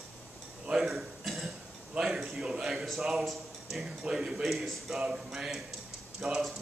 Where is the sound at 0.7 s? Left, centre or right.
Centre.